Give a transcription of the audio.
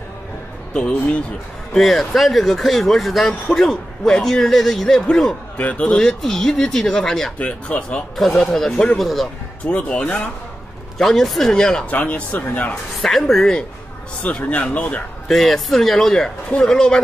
都有名气。对，咱这个可以说是咱蒲城外地人来的，一来蒲城，对，都得第一得进这个饭店。对，特色，特色，特色，确实不特色。住了多少年了？将近40年了。将近40年了。三辈人。 40年老店。对，40年老店，从这个老板。